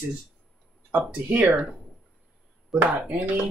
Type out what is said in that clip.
Up to here without any